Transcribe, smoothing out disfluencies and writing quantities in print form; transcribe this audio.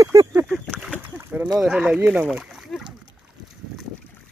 Pero no dejé la gallina, man.